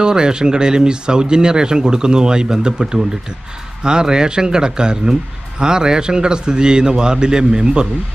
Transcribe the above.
Ration കടയിലും ഈ സൗജന്യ റേഷൻ കൊടുക്കുന്നതുമായി ബന്ധപ്പെട്ടുകൊണ്ടിട്ട് ആ റേഷൻ കടക്കാരനും ആ റേഷൻ കട സ്ഥിതി ചെയ്യുന്ന വാർഡിലെ മെമ്പറും.